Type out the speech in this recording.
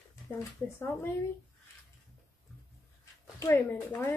Yank this out maybe? Wait a minute, why